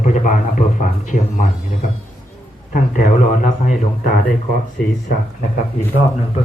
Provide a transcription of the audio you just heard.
พยาบาลอำเภอฝางเชียงใหม่นะครับ ตั้งแถวรอรับให้หลวงตาได้เคาะศีรษะนะครับ อีกรอบหนึ่งเพื่อ